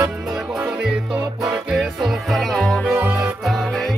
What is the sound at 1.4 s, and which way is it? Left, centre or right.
Music, centre.